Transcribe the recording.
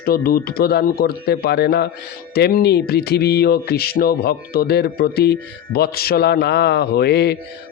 দুধ প্রদান করতে পারে না, তেমনি পৃথিবীও কৃষ্ণ ভক্তদের প্রতি বৎসলা না হয়ে।